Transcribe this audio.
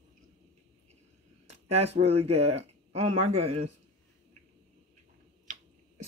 That's really good. Oh my goodness.